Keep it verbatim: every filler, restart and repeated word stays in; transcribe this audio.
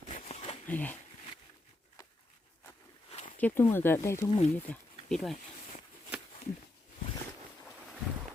นี่แหละ เก็บทุกมือก็ได้ทุกมืออยู่จ้ะปิดไว้